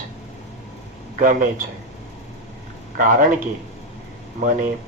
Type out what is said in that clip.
ગમે છે, કારણ કે મને.